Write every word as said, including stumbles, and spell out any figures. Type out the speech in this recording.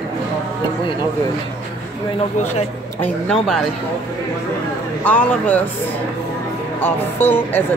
We ain't no good. You ain't no good, Shay? Ain't nobody. All of us are full as a